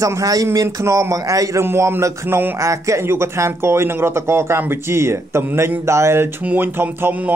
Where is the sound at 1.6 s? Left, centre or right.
Right.